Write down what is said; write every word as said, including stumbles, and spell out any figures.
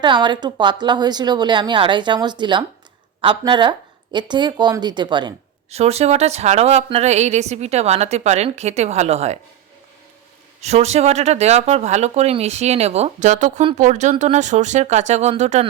আমার একটু পাতলা হয়েছিল বলে আমি আড়াই চামচ দিলাম, আপনারা এর থেকে কম দিতে পারেন। সর্ষে বাটা ছাড়াও আপনারা এই রেসিপিটা বানাতে পারেন, খেতে ভালো হয়। সর্ষে বাটাটা দেওয়ার পর ভালো করে মিশিয়ে নেব, যতক্ষণ পর্যন্ত না সর্ষের কাঁচা গন্ধটা।